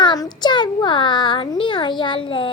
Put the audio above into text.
မကြိုက်ဘူးဟာနင့်ဟာရလဲ။